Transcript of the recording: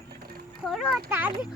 Khoro ta.